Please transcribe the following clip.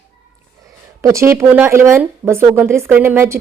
પછી પૂના 11 229 કરીને મેચ.